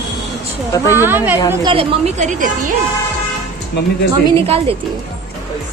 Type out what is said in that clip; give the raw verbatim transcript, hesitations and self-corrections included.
अच्छा। हाँ, पता ही है, मैंने ध्यान नहीं वैसे तो कर, मम्मी कर ही देती है। मम्मी कर मम्मी निकाल देती है।